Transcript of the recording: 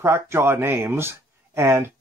Crackjaw names and